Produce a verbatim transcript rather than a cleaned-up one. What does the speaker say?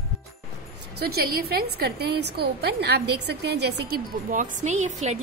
सो, चलिए फ्रेंड्स, करते हैं इसको ओपन। आप देख सकते हैं जैसे कि बॉक्स में ये फ्लड।